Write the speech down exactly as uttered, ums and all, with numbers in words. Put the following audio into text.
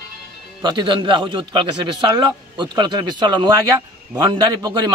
ପ୍ରତିଦ୍ୱନ୍ଦିତା ହେଉଛି ଉତ୍କଳ କେଶରୀ ବିଶ୍ୱାଳ। ଉତ୍କଳ କେଶରୀ ବିଶ୍ୱାଳ ନୁହଁ ଆଜ୍ଞା, ଭଣ୍ଡାରୀ ପୋଖରୀ।